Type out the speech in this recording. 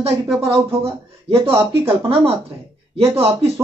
कि paper out होगा। ये तो आपकी कल्पना मात्र है, ये तो आपकी।